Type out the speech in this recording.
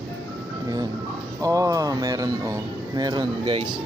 Ayun. Oh, meron oh. Meron guys.